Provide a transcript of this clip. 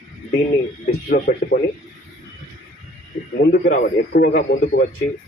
దీన్ని దృష్టిలో పెట్టుకొని ముందుకు రావాలి, ఎక్కువగా ముందుకు వచ్చి.